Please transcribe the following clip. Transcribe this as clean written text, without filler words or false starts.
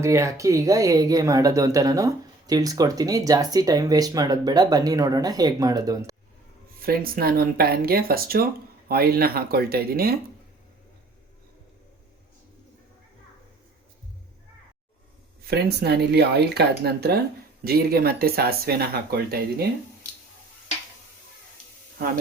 ಹಾಕಿ ಈಗ ಹೇಗೆ ಮಾಡೋದು ಅಂತ ನಾನು ತಿಳಿಸ್ಕೊಡ್ತೀನಿ. ಜಾಸ್ತಿ ಟೈಮ್ ವೇಸ್ಟ್ ಮಾಡೋದು ಬೇಡ, ಬನ್ನಿ ನೋಡೋಣ ಹೇಗೆ ಮಾಡೋದು ಅಂತ. ಫ್ರೆಂಡ್ಸ್, ನಾನು ಒಂದು ಪ್ಯಾನ್ಗೆ ಫಸ್ಟು ಆಯಿಲ್ನ ಹಾಕ್ಕೊಳ್ತಾ ಇದ್ದೀನಿ. ಫ್ರೆಂಡ್ಸ್, ನಾನಿಲ್ಲಿ ಆಯಿಲ್ ಕಾದ ನಂತರ ಜೀರಿಗೆ ಮತ್ತು ಸಾಸಿವೆನ ಹಾಕ್ಕೊಳ್ತಾ ಇದ್ದೀನಿ. ಆಮೇಲೆ.